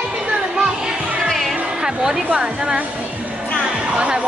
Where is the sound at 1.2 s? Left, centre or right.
Centre.